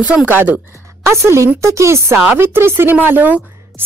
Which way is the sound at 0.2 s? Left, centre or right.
Right.